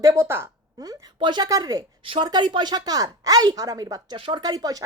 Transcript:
দেবতা। পয়সা কার রে? সরকারি পয়সা কার? এই হারামির বাচ্চা, সরকারি পয়সা।